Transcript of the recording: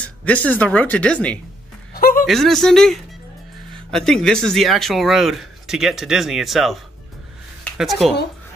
This is the road to Disney. Isn't it, Cindy? I think this is the actual road to get to Disney itself. That's cool.